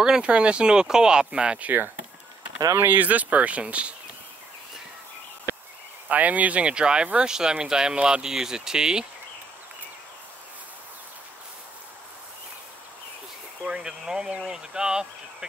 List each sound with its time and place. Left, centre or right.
0.0 s speech: centre
2.9 s speech: right
6.0 s speech: right; by 9.0 s centre
13.7 s speech: centre